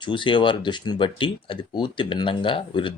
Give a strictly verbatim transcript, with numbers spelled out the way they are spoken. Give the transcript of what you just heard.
చూసేవారి దృష్టిని బట్టి అది పూర్తి భిన్నంగా విరుద్ధ.